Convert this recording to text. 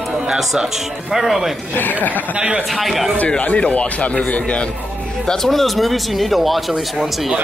As such. Now you're a tiger. Dude, I need to watch that movie again. That's one of those movies you need to watch at least once a year.